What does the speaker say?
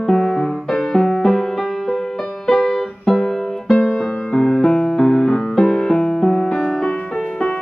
(no speech)